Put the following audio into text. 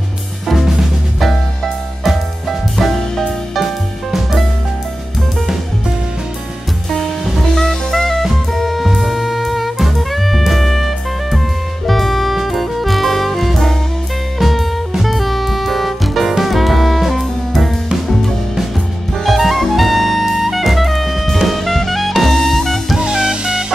(no speech)